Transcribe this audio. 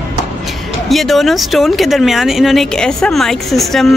ये दोनों स्टोन के दरमियान इन्होंने एक ऐसा माइक सिस्टम।